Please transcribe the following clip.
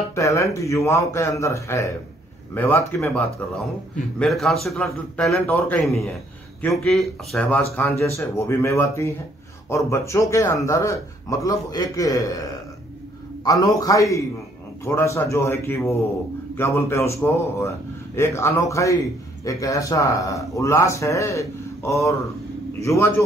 Talent युवाओं के अंदर है, मेवात की मैं बात कर रहा हूं, मेरे ख्याल से इतना टैलेंट और कहीं नहीं है, क्योंकि शहबाज खान जैसे वो भी मेवाती हैं और बच्चों के अंदर मतलब एक अनोखा ही थोड़ा सा जो है कि वो क्या बोलते हैं उसको, एक अनोखा ही एक ऐसा उल्लास है और युवा जो।